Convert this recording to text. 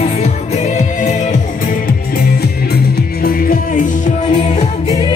Пока еще не враги.